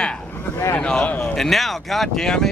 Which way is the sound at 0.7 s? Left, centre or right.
Centre.